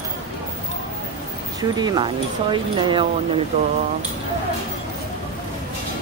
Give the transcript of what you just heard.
줄이 많이 서 있네요, 오늘도.